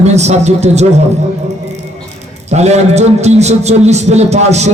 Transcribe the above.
Main সাবজেক্টে যোগ হবে। তাহলে একজন 340 পেলে পাস।